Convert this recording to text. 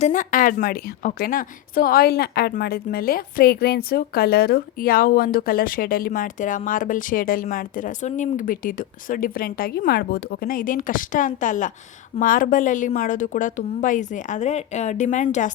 ಅದನ್ನು ಆ್ಯಡ್ ಮಾಡಿ, ಓಕೆನಾ? ಸೊ ಆಯಿಲ್ನ ಆ್ಯಡ್ ಮಾಡಿದ ಮೇಲೆ ಫ್ರೇಗ್ರೆನ್ಸು, ಕಲರು, ಯಾವ ಒಂದು ಕಲರ್ ಶೇಡಲ್ಲಿ ಮಾಡ್ತೀರಾ, ಮಾರ್ಬಲ್ ಶೇಡಲ್ಲಿ ಮಾಡ್ತೀರಾ, ಸೊ ನಿಮ್ಗೆ ಬಿಟ್ಟಿದ್ದು. ಸೊ ಡಿಫ್ರೆಂಟಾಗಿ ಮಾಡ್ಬೋದು, ಓಕೆನಾ? ಇದೇನು ಕಷ್ಟ ಅಂತ ಅಲ್ಲ, ಮಾರ್ಬಲಲ್ಲಿ ಮಾಡೋದು ಕೂಡ ತುಂಬ ಈಸಿ, ಆದರೆ ಡಿಮ್ಯಾಂಡ್ ಜಾಸ್ತಿ.